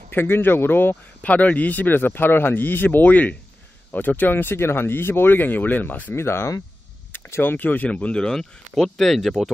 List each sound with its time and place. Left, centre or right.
0.1 s speech: left
6.1 s speech: left
7.1 s a sound: left
7.5 s speech: left; by 9.5 s centre